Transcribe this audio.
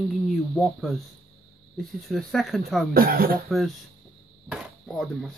Bringing you Whoppers. This is for the second time we're doing Whoppers. Pardon my